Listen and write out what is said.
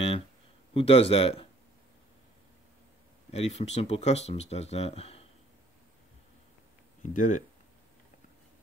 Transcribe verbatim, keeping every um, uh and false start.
Man. Who does that? Eddie from Simple Customs does that. He did it.